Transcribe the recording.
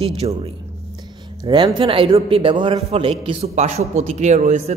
জরুরি। র্যামফেন আইড্রপটি ব্যবহারের ফলে কিছু পার্শ্ব প্রতিক্রিয়া রয়েছে।